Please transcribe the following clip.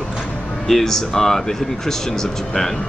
Is The Hidden Christians of Japan.